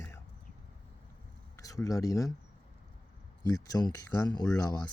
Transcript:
솔나리는 일정 기간 올라와서.